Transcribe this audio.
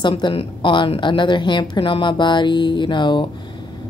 Something on another handprint on my body, you know.